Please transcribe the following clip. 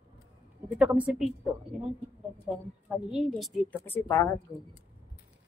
Dito kami sa Pito. Ayan, ganda. Malinis dito kasi bago.